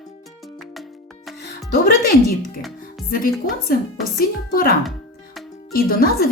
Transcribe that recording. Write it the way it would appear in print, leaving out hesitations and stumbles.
Добрий день, дітки! За віконцем осіння пора. І до нас.